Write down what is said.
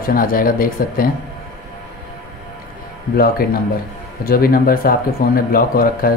Option आ जाएगा, देख सकते हैं ब्लॉकेड नंबर। जो भी नंबर से आपके फ़ोन में ब्लॉक हो रखा है।